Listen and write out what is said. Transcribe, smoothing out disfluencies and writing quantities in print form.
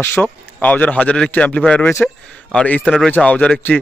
500, আউজার 1000-এর একটি অ্যাম্পলিফায়ার রয়েছে। আর এই স্থানে রয়েছে আউজার একটি।